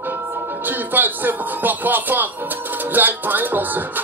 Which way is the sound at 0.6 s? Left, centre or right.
Right.